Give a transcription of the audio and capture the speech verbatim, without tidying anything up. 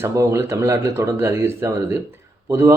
சம்பவங்கள் தமிழ்நாட்டில் தொடர்ந்து அதிகரித்து தான் வருது. பொதுவாக.